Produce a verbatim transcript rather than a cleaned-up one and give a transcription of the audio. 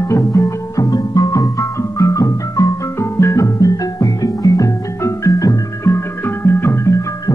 (no speech)